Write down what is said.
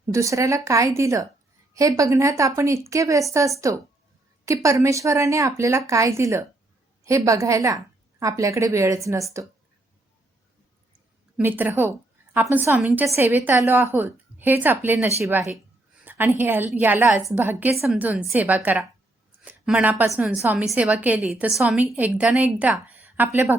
दुसऱ्याला काय दिलं हे बघण्यात आपण इतके व्यस्त असतो की परमेश्वराने आपल्याला काय दिलं हे बघायला आपल्याकडे वेळच नसतो. मित्र हो, आपण स्वामींच्या सेवेत आलो आहोत हेच आपले नशीब आहे आणि यालाच भाग्य समजून सेवा करा. मनापासून स्वामी सेवा केली तर स्वामी एकदा ना एकदा आपल्या.